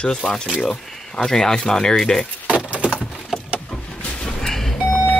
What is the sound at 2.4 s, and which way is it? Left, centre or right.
Keys jangling, right.